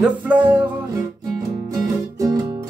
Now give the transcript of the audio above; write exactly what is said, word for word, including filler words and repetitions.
Fleur.